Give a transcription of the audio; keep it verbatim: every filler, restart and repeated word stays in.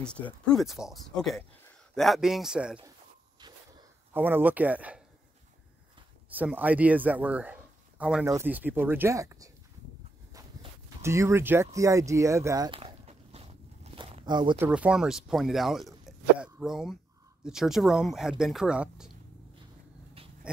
To prove it's false. Okay, that being said, I want to look at some ideas that were, I want to know if these people reject. Do you reject the idea that uh, what the reformers pointed out, that Rome, the Church of Rome had been corrupt,